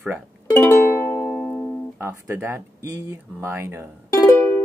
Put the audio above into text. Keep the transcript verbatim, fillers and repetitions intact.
Fret. After that, E minor.